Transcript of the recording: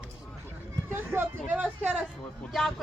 Що ж, хлопці, ми вас ще раз дякуємо.